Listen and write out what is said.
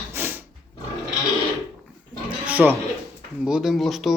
Що, будемо влаштовувати?